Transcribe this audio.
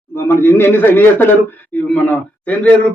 మన ఎన్ని ఎన్ని ఎన్ని చేస్తలేరు. మన సేంద్రియ ఎరువులు.